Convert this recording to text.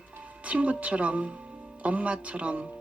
친구처럼 엄마처럼.